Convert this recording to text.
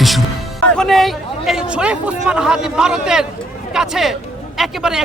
তখনই এই শরীফ উসমান হাদি ভারতের কাছে একেবারে।